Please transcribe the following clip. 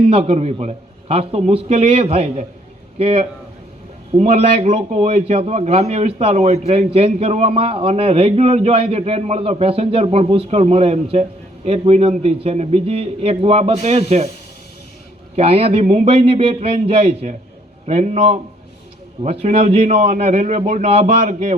ન કરવી પડે. ખાસ તો મુશ્કેલી એ થાય છે કે ઉંમરલાયક લોકો હોય છે અથવા ગ્રામ્ય વિસ્તાર હોય, ટ્રેન ચેન્જ કરવામાં અને રેગ્યુલર જો અહીંથી ટ્રેન મળે તો પેસેન્જર પણ પુષ્કળ મળે એમ છે. એક વિનંતી છે. અને બીજી એક બાબત એ છે કે અહીંયાથી મુંબઈની બે ટ્રેન જાય છે. ટ્રેનનો વૈષ્ણવજીનો અને રેલવે બોર્ડનો આભાર કે.